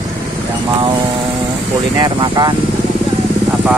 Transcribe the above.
Yang mau kuliner makan apa.